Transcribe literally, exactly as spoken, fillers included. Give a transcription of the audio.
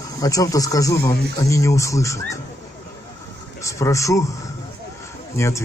О чем-то скажу, но они не услышат. Спрошу, не ответят.